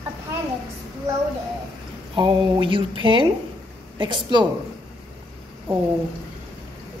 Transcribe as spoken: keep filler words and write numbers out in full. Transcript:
A pen exploded. Oh, your pen explode. Oh.